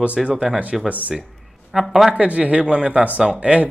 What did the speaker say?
Vocês, alternativa C. A placa de regulamentação.